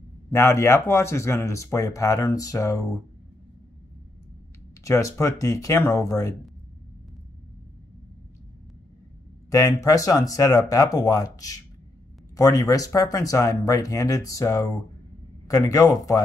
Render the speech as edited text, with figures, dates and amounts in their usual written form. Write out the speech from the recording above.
Now the Apple Watch is going to display a pattern, so just put the camera over it. Then press on Set Up Apple Watch. For the wrist preference, I'm right-handed, so gonna go with left.